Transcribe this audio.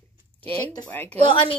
Okay, well, I mean.